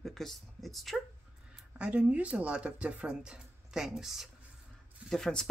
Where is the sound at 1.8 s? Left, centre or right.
Centre.